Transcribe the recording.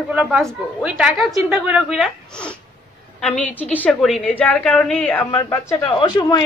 বাঁচবো, ওই টাকার চিন্তা কইরা কইরা আমি চিকিৎসা করিনি, যার কারণে আমার বাচ্চাটা অসময়ে।